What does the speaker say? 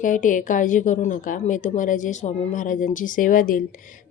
काही काळजी करू नका, मी तुम्हाला जे स्वामी महाराजांची सेवा देईल.